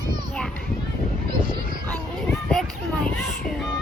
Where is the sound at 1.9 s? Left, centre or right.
Centre.